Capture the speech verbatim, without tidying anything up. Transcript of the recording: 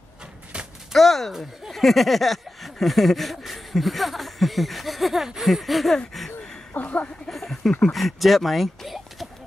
เออ เจ็บไหม?